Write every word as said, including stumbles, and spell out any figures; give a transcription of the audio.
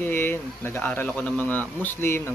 Nag-aaral ako ng mga Muslim, ng